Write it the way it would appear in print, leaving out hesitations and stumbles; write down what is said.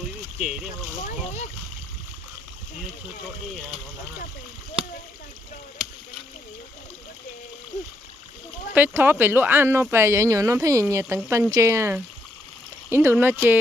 Bé thó bé lúa ăn nó bé giờ nhỏ nó phải nhẹ tầng pan chê à. In tụ nó chê.